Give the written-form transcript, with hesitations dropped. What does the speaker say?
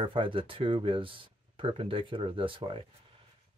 Verify the tube is perpendicular this way.